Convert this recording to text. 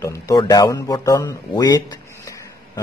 ତ down button with.